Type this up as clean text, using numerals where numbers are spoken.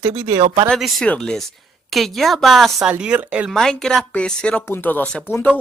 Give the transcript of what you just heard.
Este video para decirles que ya va a salir el Minecraft P 0.12.1.